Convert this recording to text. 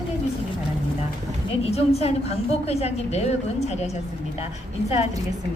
해주시기 바랍니다. 네, 이종찬 광복회장님 내외분 자리하셨습니다. 인사드리겠습니다.